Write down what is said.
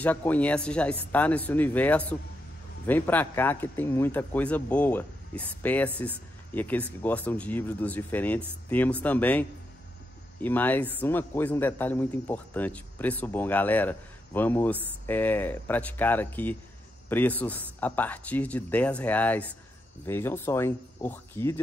Já conhece, já está nesse universo, vem pra cá que tem muita coisa boa. Espécies e aqueles que gostam de híbridos diferentes, temos também. E mais uma coisa, um detalhe muito importante, preço bom, galera. Vamos praticar aqui preços a partir de R$ 10. Vejam só, hein? Orquídea.